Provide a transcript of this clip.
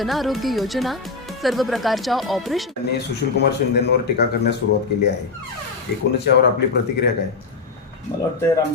आरोग्य योजना, सर्व प्रकारच्या ऑपरेशन. त्यांनी सुशीलकुमार शिंदेंवर टीका करण्यास सुरुवात केली आहे. एकूणच यावर आपली प्रतिक्रिया काय? मला वाटतं.